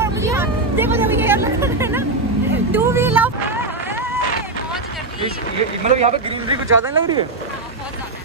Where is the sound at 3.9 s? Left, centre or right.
Centre.